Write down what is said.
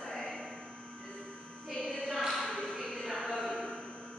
Way. Just take the jump, please. Take the jump, go.